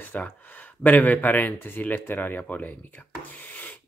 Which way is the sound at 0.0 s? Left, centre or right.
Left.